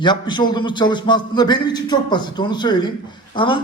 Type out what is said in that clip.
Yapmış olduğumuz çalışma aslında benim için çok basit, onu söyleyeyim. Ama